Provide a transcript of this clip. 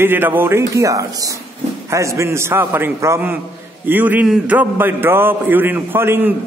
Aged about 8 years, has been suffering from urine drop by drop, urine falling.